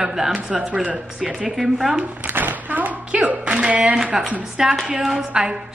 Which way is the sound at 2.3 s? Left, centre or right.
Right.